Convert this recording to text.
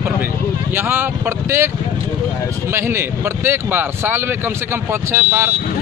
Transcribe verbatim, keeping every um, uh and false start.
पर भी यहाँ प्रत्येक महीने, प्रत्येक बार, साल में कम से कम पाँच छः बार।